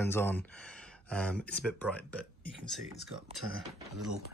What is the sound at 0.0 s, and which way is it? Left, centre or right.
Speech, centre.